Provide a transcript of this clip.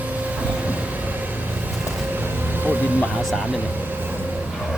โอ้ดินมหาศาลเลยเนี่ย